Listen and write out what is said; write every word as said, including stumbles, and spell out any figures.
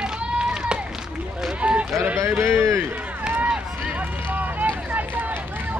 That a baby.